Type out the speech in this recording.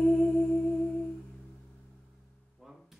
One.